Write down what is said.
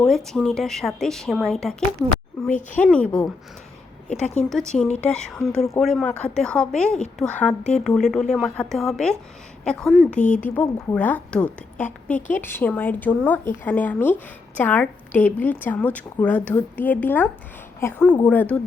করে চিনিটার সাথে সেমাইটাকে মেখে নিব। এটা কিন্তু চিনিটা সুন্দর করে মাখাতে হবে, একটু হাত দিয়ে ডলে ডলে মাখাতে হবে। এখন দিয়ে দিব গুঁড়া দুধ। এক প্যাকেট সেমাইয়ের জন্য এখানে আমি 4 টেবিল চামচ গুঁড়া দুধ দিয়ে দিলাম। এখন গুঁড়া দুধ।